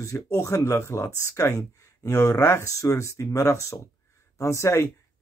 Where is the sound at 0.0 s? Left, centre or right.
Left.